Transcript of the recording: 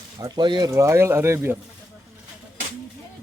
అట్లాగే royal Arabian.